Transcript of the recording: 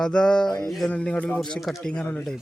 സാധാ ജനലിനെക്കാട്ടിൽ കുറച്ച് cutting ആണുള്ള type.